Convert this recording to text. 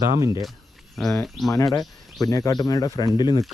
ഡാമിന്റെ മനയുടെ പുന്നേക്കാട്ട് മനയുടെ ഫ്രണ്ടിൽ.